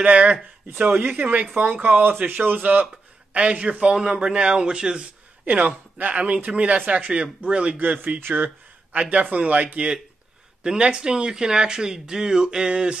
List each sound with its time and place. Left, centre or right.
0.0 s speech: right
3.3 s speech: right
5.4 s speech: right
8.2 s speech: right
8.9 s speech: right